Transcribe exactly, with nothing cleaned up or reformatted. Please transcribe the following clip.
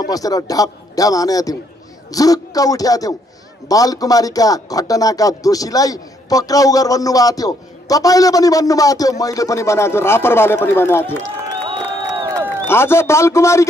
बसेर ढाप ढाप हानेका थियौँ, जुरुक्क उठेका थियौँ। बालकुमारीका घटनाका दोषीलाई पक्राउ गर भन्नुभएको थियो, तपाईँले पनि भन्नुभएको थियो, मैले पनि भनेको थियो, रापरवाले पनि भनेको थियो। आज बालकुमारी।